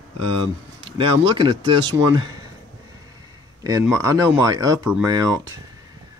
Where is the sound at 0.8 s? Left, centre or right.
Centre.